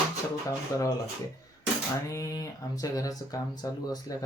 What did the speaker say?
सर्व काम करावं लागते. आणि आमच्या घराचं काम चालू असल्या.